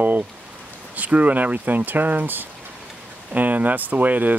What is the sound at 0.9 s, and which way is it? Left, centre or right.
Speech, right.